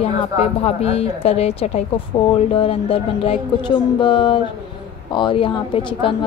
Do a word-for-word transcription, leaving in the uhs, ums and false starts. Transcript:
यहाँ पे भाभी कर रहे चटाई को फोल्ड और अंदर बन रहा है कुचुम्बर और यहाँ पे चिकन।